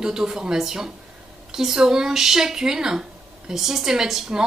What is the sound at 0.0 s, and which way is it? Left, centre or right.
A woman's voice, centre.